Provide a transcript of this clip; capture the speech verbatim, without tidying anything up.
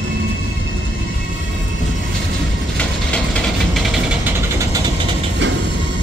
(no speech)